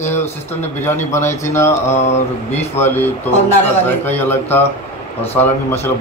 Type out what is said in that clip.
Sister ने बिरयानी बनाई थी ना और बीफ वाली, तो उसका जायका ही अलग था और सालन भी माशाल्लाह।